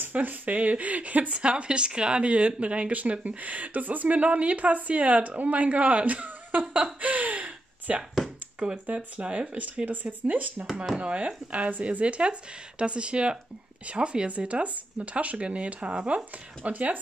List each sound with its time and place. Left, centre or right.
0.0 s speech: right
6.7 s a sound: right
9.2 s speech: right
16.6 s speech: right